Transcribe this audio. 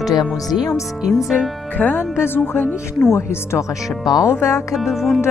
Der Museumsinsel können Besucher nicht nur historische Bauwerke bewundern,